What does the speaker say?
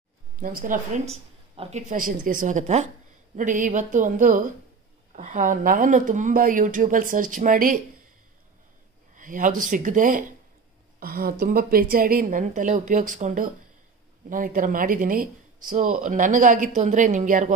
ನಮಸ್ಕಾರ friends, orchid ಫ್ಯಾಷನ್ಸ್ಗೆ ಸ್ವಾಗತ. ನೋಡಿ, ಇವತ್ತು ಒಂದು ನಾನು ತುಂಬ ಯೂಟ್ಯೂಬಲ್ಲಿ ಸರ್ಚ್ ಮಾಡಿ ಯಾವುದು ಸಿಗದೆ ತುಂಬ ಪೇಚಾಡಿ ನನ್ನ ತಲೆ ಉಪಯೋಗಿಸ್ಕೊಂಡು ನಾನು ಈ ಥರ ಮಾಡಿದ್ದೀನಿ. ಸೊ ನನಗಾಗಿತ್ತು ಅಂದರೆ ನಿಮ್ಗೆ ಯಾರಿಗೂ.